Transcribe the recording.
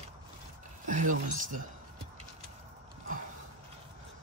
The hell is the...